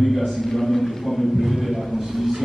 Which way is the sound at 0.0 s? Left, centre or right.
Centre.